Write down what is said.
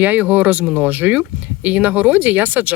Я його розмножую, і на городі я саджаю.